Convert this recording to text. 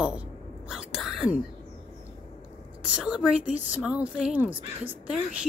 Well done. Celebrate these small things because they're huge.